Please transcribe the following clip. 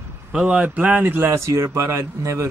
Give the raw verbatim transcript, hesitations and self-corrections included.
Well, I planned it last year, but I never.